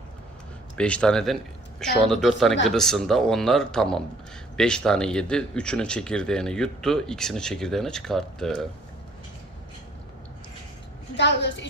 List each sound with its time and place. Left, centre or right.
0.8 s speech: centre
11.2 s a woman's voice: left